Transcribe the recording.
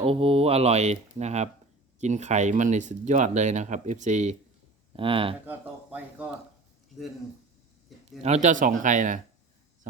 โอ้โห อร่อยนะครับ กินไข่มันนี่สุดยอดเลยนะครับ FC แล้วก็ต่อไปก็เดือน 7 เดือน เอาเจ้าส่องใครนะ